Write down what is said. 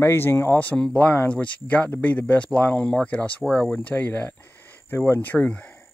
Amazing, awesome blinds, which got to be the best blind on the market. I swear I wouldn't tell you that if it wasn't true.